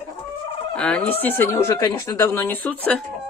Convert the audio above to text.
Нестись они уже, конечно, давно несутся.